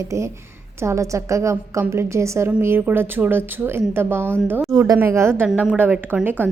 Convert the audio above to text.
అయితే చాలా చక్కగా కంప్లీట్ చేశారు. మీరు కూడా చూడొచ్చు ఎంత బాగుందో. చూడడమే కాదు, దండం కూడా పెట్టుకోండి.